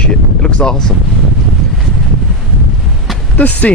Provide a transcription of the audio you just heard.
Shit, it looks awesome. The